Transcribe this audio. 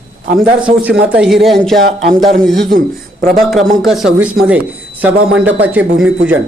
आमदार सौ सीमाताई हिरे यांच्या आमदार निधीतून प्रभाग क्रमांक 26मध्ये सभामंडपाचे भूमिपूजन.